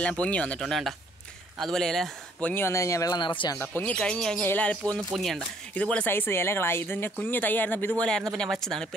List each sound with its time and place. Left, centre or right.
0.0 s speech: centre
0.7 s speech: centre
2.4 s speech: left
3.2 s speech: left
3.5 s speech: left
5.1 s speech: centre
5.8 s speech: centre
6.1 s speech: left; by 8.8 s centre